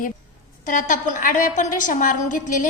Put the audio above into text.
तर आता आपण आडव्या पण रेषा मारून घेतलेल्या.